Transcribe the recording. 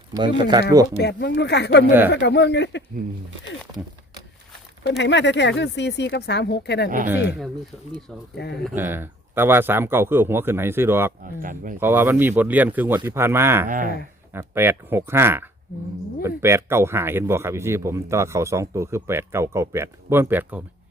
เมืองคักๆด้วย แปดมึงดูค่ะคนมือเขากับมึงเลยเพิ่นให้มาแท้ๆคือ44กับ36แค่นั้นเองสิ มีสอง จ้า เออแต่ว่า39คือหัวขึ้นไหนซื้อดอก กันไว้ เพราะว่ามันมีบทเรียนคืองวดที่ผ่านมา ค่ะ 865เป็น895เห็นบอกครับพี่ผมแต่ว่าเขาสองตัวคือ8998บ่มัน89ไหม